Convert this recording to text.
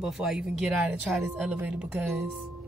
Before I even get out and try this elevator, because